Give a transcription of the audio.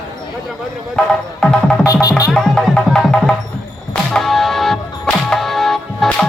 பத்திரம் பத்திரம் பத்திரம்.